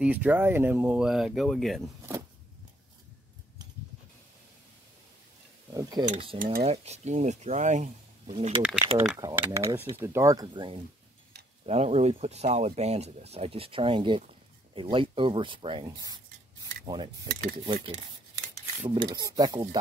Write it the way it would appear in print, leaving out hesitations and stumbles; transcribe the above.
These dry and then we'll go again. Okay, so now that scheme is dry. We're going to go with the third color. Now this is the darker green. But I don't really put solid bands of this. I just try and get a light overspraying on it. It gives it like a little bit of a speckled